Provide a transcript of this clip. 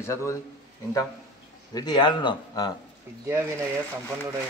చదువు వింటాం. రెడ్డి ఏడున్నావు? విద్యా వినయ సంపన్నుడైన.